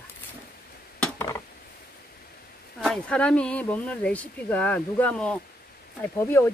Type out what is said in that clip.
아니, 사람이 먹는 레시피가 누가 뭐, 아니, 법이 어디.